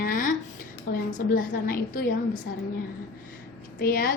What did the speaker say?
Kalau yang sebelah sana itu yang besarnya. Gitu ya.